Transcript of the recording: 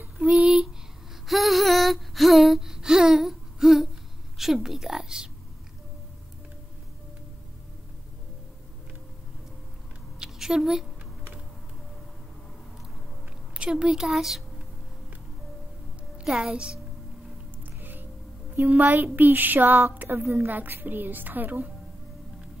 We? Should we, guys? Should we? Should we, guys? Guys, you might be shocked of the next video's title.